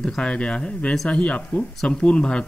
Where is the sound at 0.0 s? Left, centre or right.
Centre.